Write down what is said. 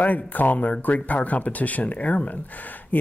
I call them their great power competition airmen.